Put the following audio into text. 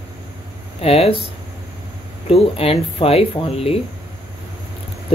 as 2 and 5 only. तो